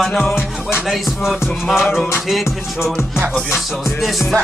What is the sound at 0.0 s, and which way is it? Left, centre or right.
Music, centre.